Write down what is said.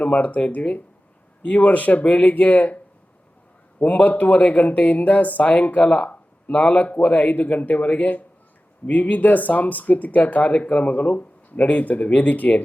ಮಾಡ್ತಾ ಇದ್ದೀವಿ. ಈ ವರ್ಷ ಬೆಳಿಗ್ಗೆ 9:30 ಗಂಟೆಯಿಂದ ಸಾಯಂಕಾಲ 4:30, 5 ಗಂಟೆವರೆಗೆ ವಿವಿಧ ಸಾಂಸ್ಕೃತಿಕ ಕಾರ್ಯಕ್ರಮಗಳು ನಡೆಯುತ್ತದೆ ವೇದಿಕೆಯಲ್ಲಿ.